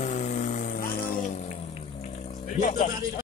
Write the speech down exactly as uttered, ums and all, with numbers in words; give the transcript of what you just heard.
Ano, je to tady.